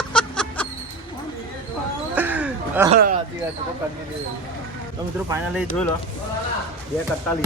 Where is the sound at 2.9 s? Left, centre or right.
Right.